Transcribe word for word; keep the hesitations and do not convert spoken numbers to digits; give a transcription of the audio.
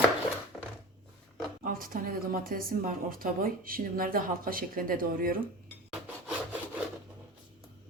altı tane de domatesim var orta boy. Şimdi bunları da halka şeklinde doğruyorum.